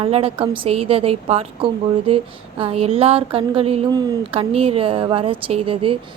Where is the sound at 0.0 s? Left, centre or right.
Right.